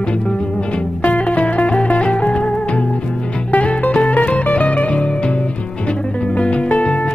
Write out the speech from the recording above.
(no speech)